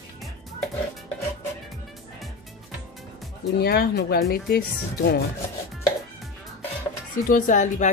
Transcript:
Kounye a, nou pral mete sitwon an. Sitwon sa li pa.